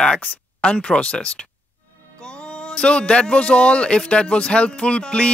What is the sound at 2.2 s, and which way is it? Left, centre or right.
Music, left.